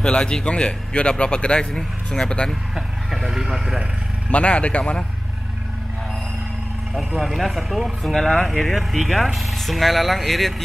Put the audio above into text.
Haji Kong je, you ada berapa kedai sini Sungai Petani? Ada 5 kedai. Mana ada kat mana? Tuanku Aminah 1, Sungai Lalang area 3. Sungai Lalang area.